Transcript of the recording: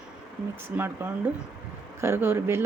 Mix ಮಾಡಿಕೊಂಡು ಕರ್ಗೋರು ಬೆಲ್ಲ.